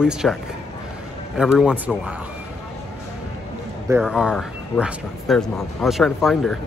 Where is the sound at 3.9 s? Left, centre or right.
Centre.